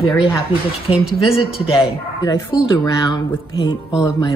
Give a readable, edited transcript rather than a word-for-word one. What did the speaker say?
Very happy that you came to visit today. I fooled around with paint all of my